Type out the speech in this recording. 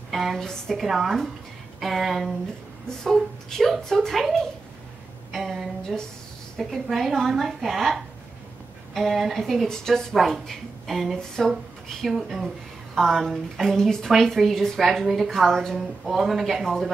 And just stick it on. And it's so cute, so tiny. And just stick it right on like that. And I think it's just right. And it's so cute. And I mean, he's 23, he just graduated college, and all of them are getting older.